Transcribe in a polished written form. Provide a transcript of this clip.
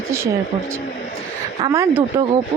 Share করছি। আমার দুটো গপু।